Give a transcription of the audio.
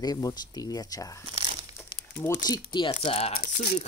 で、餅っていうやつゃ。餅ってやつはすぐ。